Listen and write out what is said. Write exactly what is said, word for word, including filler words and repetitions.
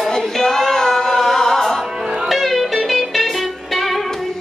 Yeah.